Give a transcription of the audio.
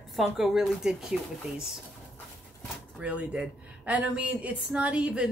Funko really did cute with these. Really did. And I mean, it's not even